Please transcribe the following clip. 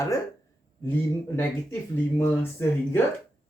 Negatif 5 sehingga